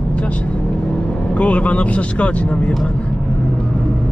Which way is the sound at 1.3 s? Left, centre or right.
Left.